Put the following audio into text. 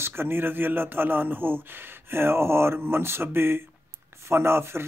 करनी रज़ी अल्लाह ताला अन्हु और मनसब फ़ना।